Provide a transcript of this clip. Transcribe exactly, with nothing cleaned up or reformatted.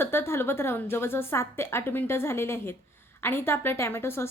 सतत हलवत राहून जवळजवळ सात ते आठ मिनटं झालेले आहेत आणि इथं आपलं टॅमॅटो सॉस.